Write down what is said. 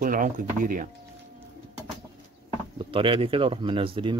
العمق كبير يعني. بالطريقة دي كده أروح منزلين.